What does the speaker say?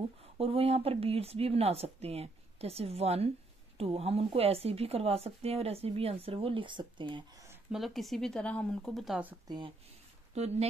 और वो यहाँ पर बीड्स भी बना सकते हैं, जैसे 1 2, हम उनको ऐसे भी करवा सकते हैं और ऐसे भी आंसर वो लिख सकते हैं, मतलब किसी भी तरह हम उनको बता सकते हैं। तो।